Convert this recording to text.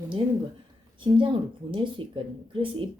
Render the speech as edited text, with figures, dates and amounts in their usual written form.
보내는 거, 심장으로 보낼 수 있거든요. 그래서 이